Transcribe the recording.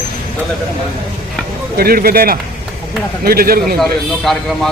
ఇక్కడ చూడు పెద్దాయన, నువ్వు ఇట్లా జరుగు. ఎన్నో కార్యక్రమాలు.